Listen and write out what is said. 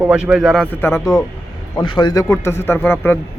প্রবাসী ভাই যারা আছে তারা তো অনেক সহযোগিতা করতেছে। তারপর আপনারা।